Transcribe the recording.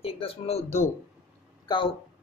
1.2 का।